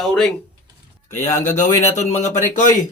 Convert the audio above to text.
O-ring. Kaya ang gagawin natin mga parekoy,